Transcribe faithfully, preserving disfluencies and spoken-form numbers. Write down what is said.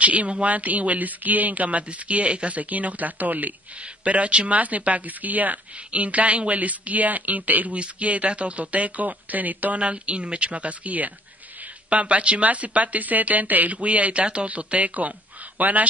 Imojuanti inhuelisquía incamatisquía ica sequinoc tlajtoli, pero achi más nipaquisquía intla inhuelisquía inteilhuisquía itlajtol Toteco tlen itonal inmechmacasquía. Pampa achi más ipati se tlen teilhuía itlajtol Toteco, huan.